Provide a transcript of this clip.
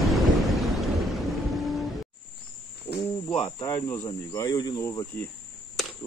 Boa tarde, meus amigos. Olha eu de novo aqui.